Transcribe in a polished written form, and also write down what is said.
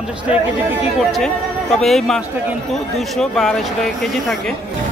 50 টাকা কেজি বিক্রি করছে, তবে এই মাছটা কিন্তু 200 বা 250 টাকা কেজি থাকে।